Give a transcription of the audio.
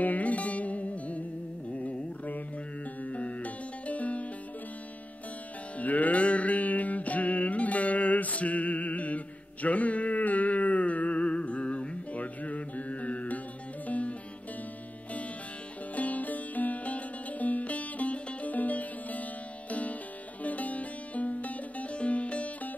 Duranı. Yer incinmesin canım, acanım.